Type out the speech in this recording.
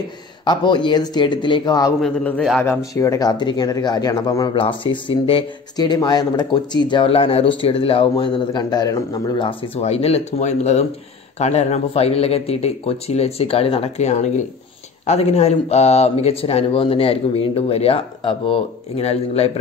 അപ്പോൾ ഏത് സ്റ്റേഡിയത്തിലേക്കാകുമെന്നുള്ളത് ആകാംക്ഷയോടെ കാത്തിരിക്കേണ്ട ഒരു കാര്യമാണ്. അപ്പോൾ നമ്മൾ ബ്ലാസ്റ്റേഴ്സിന്റെ സ്റ്റേഡിയമായ നമ്മുടെ കൊച്ചി ജവഹർലാൽ നെഹ്റു സ്റ്റേഡിയത്തിലാവുമോ എന്നുള്ളത് കണ്ടറിയണം. നമ്മൾ ബ്ലാസ്റ്റേഴ്സ് ഫൈനലിൽ എത്തുമോ എന്നുള്ളതും കണ്ടറിയണം. അപ്പോൾ ഫൈനലിലൊക്കെ എത്തിയിട്ട് കൊച്ചിയിൽ വെച്ച് കളി നടക്കുകയാണെങ്കിൽ അതെങ്ങനെയായാലും മികച്ചൊരു അനുഭവം തന്നെയായിരിക്കും വീണ്ടും വരിക. അപ്പോൾ എങ്ങനെയായാലും നിങ്ങളുടെ അഭിപ്രായം.